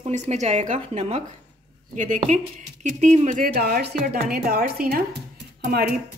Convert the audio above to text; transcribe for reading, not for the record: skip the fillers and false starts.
इसमें जाएगा नमक। ये देखें कितनी मज़ेदार सी और दानेदार सी ना हमारी।